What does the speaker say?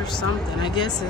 Something. I guess.